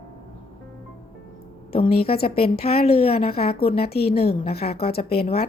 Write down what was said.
ตรงนี้ก็จะเป็นท่าเรือนะคะ กุณนาที1นะคะ ก็จะเป็นวัด